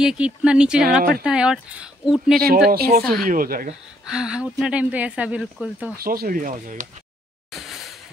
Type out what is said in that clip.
ये कि इतना नीचे जाना पड़ता है और उठने टाइम तो ऐसा सीढ़ी हो जाएगा। हाँ, उठना टाइम तो ऐसा बिल्कुल तो 100 सीढ़ियाँ हो जाएगा।